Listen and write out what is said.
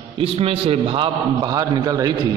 इसमें से भाप बाहर निकल रही थी।